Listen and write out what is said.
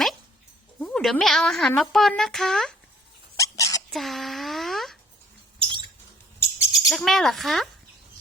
ไหม เดี๋ยวแม่เอาอาหารมาป้อนนะคะ จ๋า เรียกแม่เหรอคะ?